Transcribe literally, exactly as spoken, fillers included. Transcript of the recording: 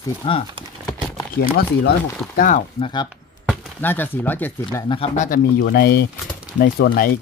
สิบห้า เขียนว่า สี่ร้อยหกสิบเก้า นะครับ น่าจะ สี่ร้อยเจ็ดสิบ แหละนะครับ น่าจะมีอยู่ในในส่วนไหน